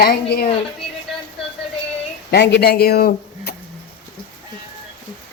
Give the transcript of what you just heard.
Thank you. Happy returns of the day. Thank you, thank you.